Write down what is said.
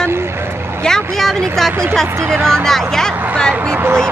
Yeah, we haven't exactly tested it on that yet, but we believe